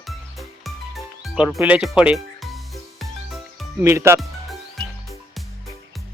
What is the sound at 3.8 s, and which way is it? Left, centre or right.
Speech, centre.